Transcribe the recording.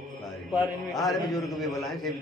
बारे। बारे में। अरे बुजुर्ग भी बुलाए से।